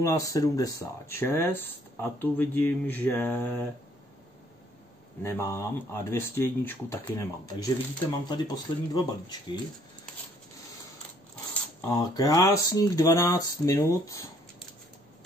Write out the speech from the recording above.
0,76 a tu vidím, že nemám a 201 taky nemám. Takže vidíte, mám tady poslední dva balíčky. A krásných 12 minut.